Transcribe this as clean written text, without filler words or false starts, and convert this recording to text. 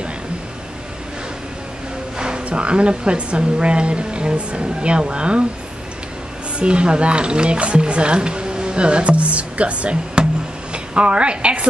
So I'm going to put some red and some yellow. See how that mixes up. Oh, that's disgusting. All right, excellent.